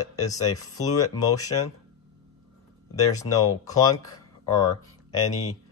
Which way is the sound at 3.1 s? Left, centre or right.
Centre.